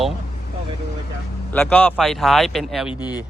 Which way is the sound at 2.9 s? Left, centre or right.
Centre.